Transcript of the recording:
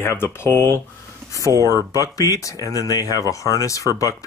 Have the pole for Buckbeak, and then they have a harness for Buckbeak.